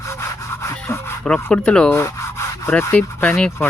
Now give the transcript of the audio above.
విషయం. ప్రకృతిలో ప్రతి పని కూడా.